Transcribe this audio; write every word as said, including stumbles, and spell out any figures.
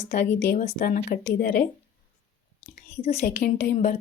ಹೊಸದಾಗಿ ದೇವಸ್ಥಾನ ಕಟ್ಟಿದ್ದಾರೆ. ಇದು ಸೆಕೆಂಡ್ ಟೈಮ್.